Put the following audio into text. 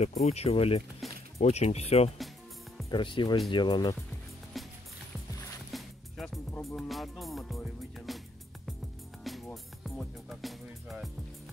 Докручивали. Очень все красиво сделано. Сейчас мы пробуем на одном моторе вытянуть его. Смотрим, как он выезжает.